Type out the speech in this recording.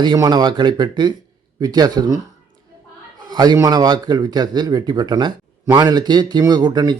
அதிகமான வாக்குகளை பெற்று அதிகமான வாக்குகள் வித்தியாசத்தில் வெற்றி பெற்றன. மாநிலத்தையே திமுக கூட்டணி.